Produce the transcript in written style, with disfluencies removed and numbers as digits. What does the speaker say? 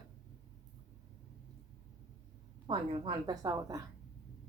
ฮ้อนหยังฮ้อนแต่เช้าจ้ะ